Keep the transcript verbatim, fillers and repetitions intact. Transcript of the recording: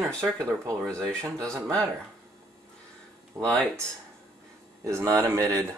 Or circular polarization doesn't matter. Light is not emitted.